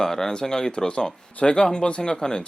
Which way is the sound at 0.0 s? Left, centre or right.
Centre.